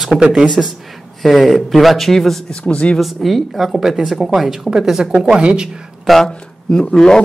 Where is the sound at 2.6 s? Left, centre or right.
Left.